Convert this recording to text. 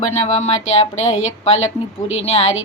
બનાવવા માટે આપણે એક પાલકની પૂરીને આ રીતે.